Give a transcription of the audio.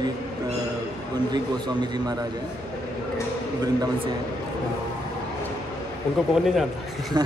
पुंडरीक गोस्वामी जी महाराज हैं, वृंदावन से हैं। उनको कौन नहीं जानता।